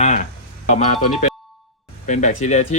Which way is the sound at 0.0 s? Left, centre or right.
Left.